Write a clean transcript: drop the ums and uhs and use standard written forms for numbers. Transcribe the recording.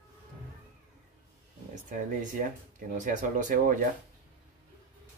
Esta delicia, que no sea solo cebolla.